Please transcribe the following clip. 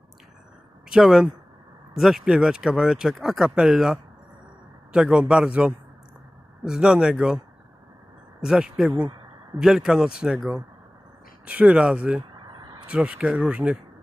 Chciałem zaśpiewać kawałeczek a cappella tego bardzo znanego zaśpiewu wielkanocnego trzy razy w troszkę różnych.